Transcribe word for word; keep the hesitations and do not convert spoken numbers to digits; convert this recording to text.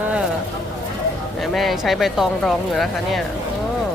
อ แม่ยังใช้ใบตองรองอยู่นะคะเนี่ยโอ้